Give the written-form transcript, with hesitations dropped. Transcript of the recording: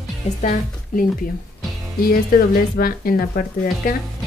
Está limpio. Y este doblez va en la parte de acá.